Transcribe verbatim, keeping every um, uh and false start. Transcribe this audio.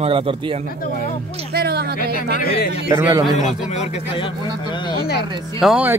Que las tortillas, no. Pero van a traer pan. Pero no es lo mismo. No, es